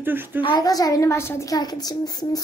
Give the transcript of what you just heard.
Dur dur. Arkadaşlar, benim aşağıdaki arkadaşımın ismini